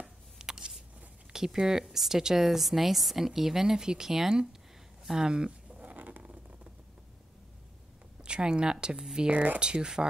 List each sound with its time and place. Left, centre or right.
0.0 s a sound: centre
1.3 s speech: centre
5.7 s a sound: right
5.9 s vehicle: right
8.2 s speech: right
9.3 s speech: right
9.6 s speech: right